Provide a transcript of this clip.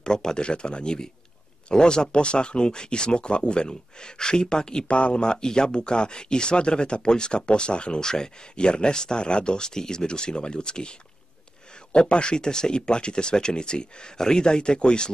Propade žetva na njivi. Loza posahnu i smokva uvenu, šipak i palma i jabuka i sva drveta poljska posahnuše, jer nesta radosti između sinova ljudskih. Opašite se i plačite svećenici, ridajte koji